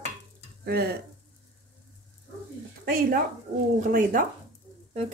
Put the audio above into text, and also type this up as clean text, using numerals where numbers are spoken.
ثقيلة وغليظه.